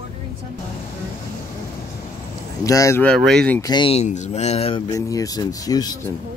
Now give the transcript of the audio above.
Guys, we're at Raising Cane's, man. I haven't been here since Houston.